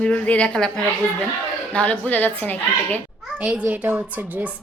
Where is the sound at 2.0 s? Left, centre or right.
Left.